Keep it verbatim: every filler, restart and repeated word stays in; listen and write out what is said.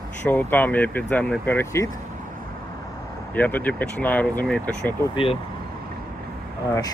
Що там є підземний перехід, я тоді починаю розуміти, що тут є. е,